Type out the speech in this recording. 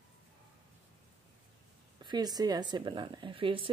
फिर से ऐसे बनाना है, फिर से।